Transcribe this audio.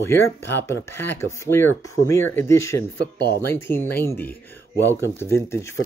Here, popping a pack of Fleer Premier Edition Football 1990. Welcome to Vintage.